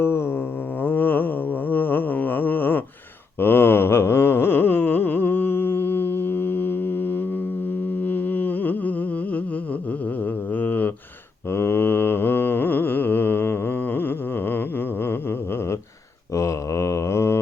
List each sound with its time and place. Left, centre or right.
0.0 s mantra: left
1.7 s a sound: left
8.0 s humming: left
10.5 s mantra: left
16.3 s mantra: left